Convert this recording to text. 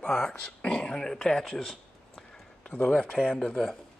Box, and it attaches to the left hand of the